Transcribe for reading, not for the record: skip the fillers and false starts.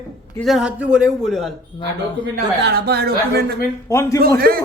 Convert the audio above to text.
કિશન સાચું બોલે એવું બોલ્યો હાલ. આ ડોક્યુમેન્ટ તો તારા પાસે document. ઓનથી તો એ.